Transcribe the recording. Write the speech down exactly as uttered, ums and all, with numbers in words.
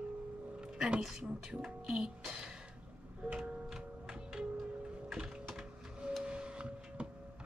Anything to eat.